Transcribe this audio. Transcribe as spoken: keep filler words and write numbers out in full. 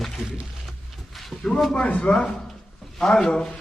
Słucham państwa. Halo.